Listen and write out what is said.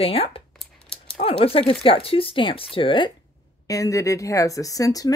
Stamp. Oh, it looks like it's got two stamps to it, and that it has a sentiment.